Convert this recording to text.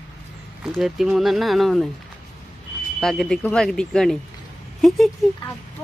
23 എണ്ണാണോന്ന്. പകുതിക്കും പകുതിക്കുമാണ്.